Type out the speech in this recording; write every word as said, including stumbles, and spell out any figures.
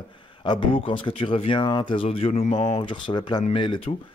Abou, quand est-ce que tu reviens? Tes audios nous manquent, je recevais plein de mails et tout.